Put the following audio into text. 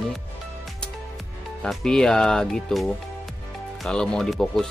Tapi ya gitu, kalau mau difokus.